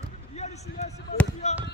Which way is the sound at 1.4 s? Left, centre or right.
Left.